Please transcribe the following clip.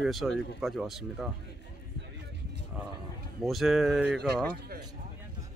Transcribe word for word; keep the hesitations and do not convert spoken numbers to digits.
위해서 이곳까지 왔습니다. 아, 모세가.